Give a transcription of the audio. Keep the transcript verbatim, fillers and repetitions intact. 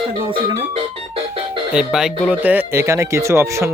থাকবে অবশ্যই এখানে। এই বাইকগুলোতে এখানে কিছু অপশন।